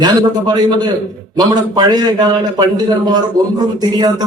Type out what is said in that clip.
ഞാനിതൊക്കെ പറയുന്നത് നമ്മുടെ പഴയകാല പണ്ഡിതന്മാർ ഒന്നും തിരിയാത്ത.